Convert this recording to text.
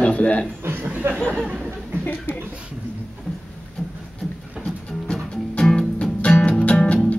Enough of that.